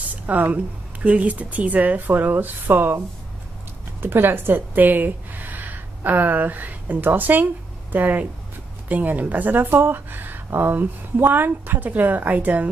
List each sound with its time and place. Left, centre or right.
0.1 s a sound: right
1.0 s a woman's voice: right
4.0 s a woman's voice: right